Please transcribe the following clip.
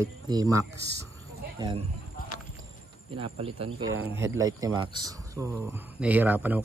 Ni Max. Yan. Pinapalitan ko yung headlight ni Max. So, nahihirapan ako.